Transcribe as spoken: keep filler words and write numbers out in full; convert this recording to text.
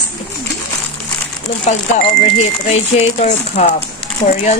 Nung pagka-overheat, radiator cap. Korean.